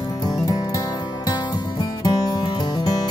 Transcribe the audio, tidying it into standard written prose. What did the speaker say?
(no speech)